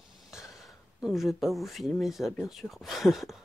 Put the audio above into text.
Donc je vais pas vous filmer ça, bien sûr.